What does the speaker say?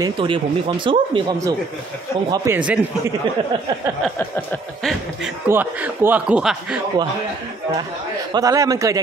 ลี้ยงตัวเดียวผมมีความสุขมีความสุข ผมขอเปลี่ยนเส้น กลัวกลัวกลัวกลัว นะเพราะตอนแรกมันเกิดจาก